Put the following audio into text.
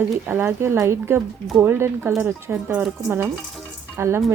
అలాగే లైట్గా golden colour వచ్చేంత వరకు మనం అల్లం.